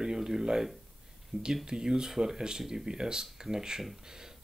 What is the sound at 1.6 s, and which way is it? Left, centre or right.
Speech, right.